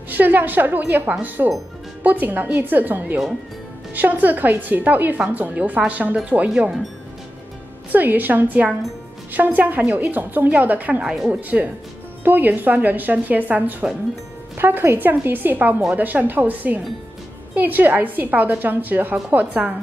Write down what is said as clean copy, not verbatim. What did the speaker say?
适量摄入叶黄素，不仅能抑制肿瘤，甚至可以起到预防肿瘤发生的作用。至于生姜，生姜含有一种重要的抗癌物质——多元酸人参贴三醇，它可以降低细胞膜的渗透性，抑制癌细胞的增殖和扩张。